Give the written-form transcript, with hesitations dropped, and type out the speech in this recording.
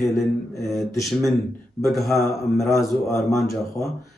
Nehêlin dijmin bigiha miraz û armanca xwe.